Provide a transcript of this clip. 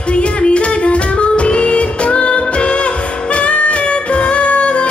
悩みながらも認め合えた。